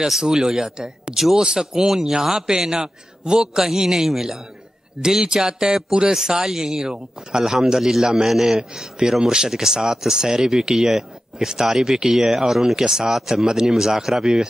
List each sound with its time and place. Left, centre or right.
0.2 s speech: centre